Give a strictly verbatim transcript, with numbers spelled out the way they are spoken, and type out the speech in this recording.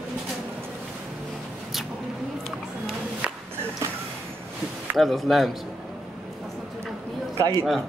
Ja, dat is lijm. Kan je het niet?